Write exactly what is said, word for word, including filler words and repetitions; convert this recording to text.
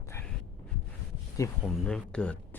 ที่ผมได้เกิด